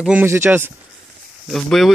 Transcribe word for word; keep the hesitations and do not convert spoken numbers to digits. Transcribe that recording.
Как бы мы сейчас в боевые.